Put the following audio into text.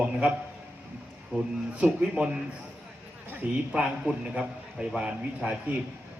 นะครับ คุณสุวิมล ศรีปรางกุลนะครับ พยาบาลวิชาชีพ